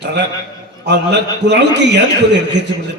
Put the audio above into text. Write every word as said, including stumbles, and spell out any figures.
তারা আল্লাহর কোরআনকে ইয়াদ করে রেখেছে বলে।